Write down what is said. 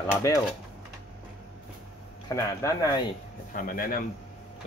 Label ขนาดด้านในทำมาแนะนำ